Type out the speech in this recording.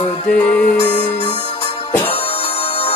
Dé.